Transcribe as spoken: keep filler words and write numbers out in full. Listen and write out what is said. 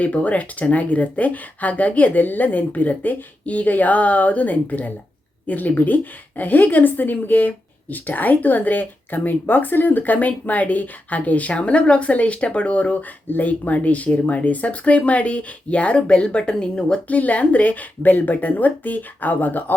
Power ಅಷ್ಟು ಚೆನ್ನಾಗಿರುತ್ತೆ. ಹಾಗಾಗಿ ಅದೆಲ್ಲ ನೆನಪಿರುತ್ತೆ. ಈಗ ಯಾವುದು ನೆನಪಿರಲ್ಲ. ಇರಲಿ ಬಿಡಿ. ಹೇಗನ್ನಿಸ್ತು ನಿಮಗೆ? ಇಷ್ಟ ಆಯಿತು ಅಂದರೆ ಕಮೆಂಟ್ ಬಾಕ್ಸಲ್ಲಿ ಒಂದು ಕಮೆಂಟ್ ಮಾಡಿ. ಹಾಗೆ ಶ್ಯಾಮಲಾ ವ್ಲಾಗ್ಸ್ ಎಲ್ಲ ಇಷ್ಟಪಡುವವರು ಲೈಕ್ ಮಾಡಿ, ಶೇರ್ ಮಾಡಿ, ಸಬ್ಸ್ಕ್ರೈಬ್ ಮಾಡಿ. ಯಾರು ಬೆಲ್ ಬಟನ್ ಇನ್ನೂ ಒತ್ತಲಿಲ್ಲ ಅಂದರೆ ಬೆಲ್ ಬಟನ್ ಒತ್ತಿ, ಆವಾಗ.